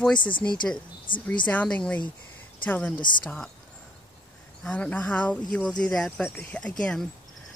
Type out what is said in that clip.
Voices need to resoundingly tell them to stop. I don't know how you will do that, but again,